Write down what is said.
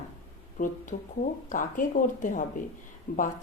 প্রত্যক্ষ কাকে করতে হবে?